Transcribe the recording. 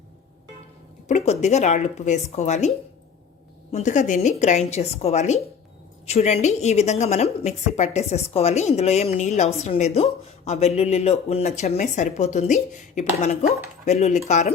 ఇప్పుడు కొద్దిగా రాళ్ళుప్పు వేసుకోవాలి. ముందుగా దీన్ని గ్రైండ్ చేసుకోవాలి. చూడండి, ఈ విధంగా మనం మిక్సీ పట్టేసేసుకోవాలి. ఇందులో ఏం నీళ్ళు అవసరం లేదు, ఆ వెల్లుల్లిలో ఉన్న చెమ్మే సరిపోతుంది. ఇప్పుడు మనకు వెల్లుల్లి కారం.